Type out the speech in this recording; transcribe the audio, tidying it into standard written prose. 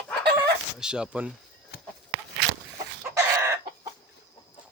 अशी आपण.